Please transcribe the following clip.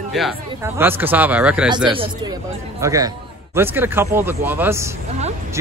Yeah, that's cassava. I recognize this. I'll tell you a story about it. Okay, let's get a couple of the guavas.